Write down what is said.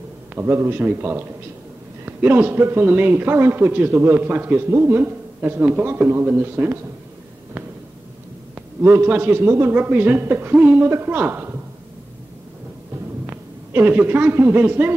of revolutionary politics. You don't split from the main current, which is the World Trotskyist movement. That's what I'm talking of in this sense. World Trotskyist movement represents the cream of the crop. And if you can't convince them